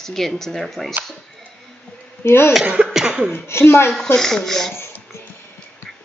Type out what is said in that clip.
To get into their place. You don't know. To mine quickly, yes.